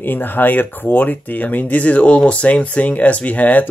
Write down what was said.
in higher quality. I mean, this is almost same thing as we had